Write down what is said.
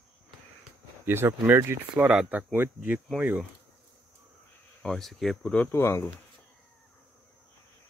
Esse é o primeiro dia de florado, tá com 8 dias que moiou. Ó, esse aqui é por outro ângulo.